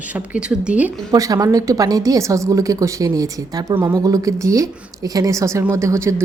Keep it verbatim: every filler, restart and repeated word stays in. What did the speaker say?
সব কিছু দিয়ে এরপর সামান্য একটু পানি দিয়ে সসগুলোকে কষিয়ে নিয়েছি। তারপর মোমোগুলোকে দিয়ে এখানে সসের মধ্যে হচ্ছে।